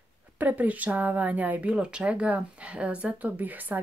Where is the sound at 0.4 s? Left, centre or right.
Right.